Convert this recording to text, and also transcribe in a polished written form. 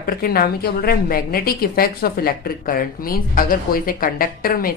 Chapter के नाम ही क्या बोल रहे हैं, magnetic effects of electric current. Means अगर कोई से कंडक्टर में